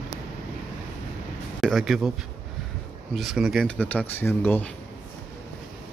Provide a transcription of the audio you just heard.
I give up. I'm just gonna get into the taxi and go.